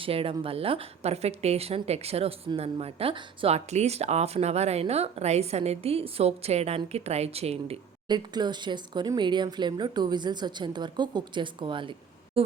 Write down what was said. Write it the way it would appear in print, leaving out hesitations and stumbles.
చేయడం వల్ల perfect taste and texture వస్తుందన్నమాట. So at least half an hour అయినా రైస్ అనేది సోక్ చేయడానికి ట్రై చేయండి. లిడ్ క్లోజ్ చేసుకొని మీడియం ఫ్లేమ్లో 2 విజిల్స్ వచ్చేంత వరకు కుక్ చేసుకోవాలి. 2.